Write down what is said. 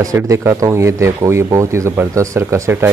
Set दिखाता हूँ। ये देखो, ये बहुत ही ज़बरदस्त सर का सेट।